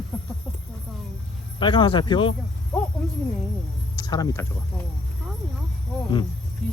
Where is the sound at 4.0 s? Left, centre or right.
Centre.